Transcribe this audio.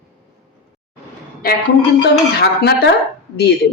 এখন কিন্তু আমি ঢাকনাটা দিয়ে দেব।